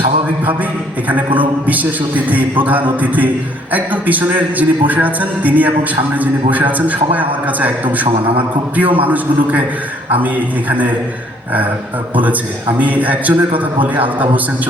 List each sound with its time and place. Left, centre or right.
1.0 s a man's voice: right
12.1 s a man's voice: right